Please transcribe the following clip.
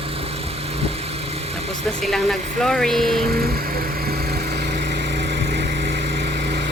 Tapos na silang nag-flooring.